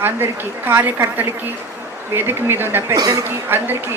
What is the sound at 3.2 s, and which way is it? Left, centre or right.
Speech, right.